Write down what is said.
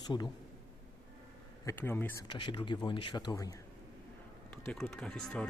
Cudu, jaki miał miejsce w czasie II wojny światowej. Tutaj krótka historia.